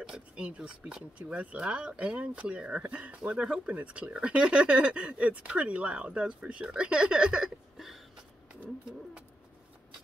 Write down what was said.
It's angels speaking to us loud and clear. Well, they're hoping it's clear. It's pretty loud, that's for sure. Mm-hmm.